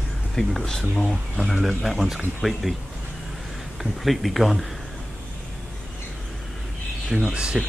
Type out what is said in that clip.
I think we've got some more. I know that that one's completely, completely gone. Do not sit.